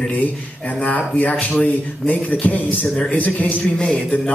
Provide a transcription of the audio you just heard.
And that we actually make the case, and there is a case to be made. The